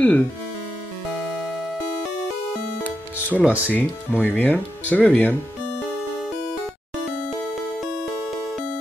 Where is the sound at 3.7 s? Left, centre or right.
Left.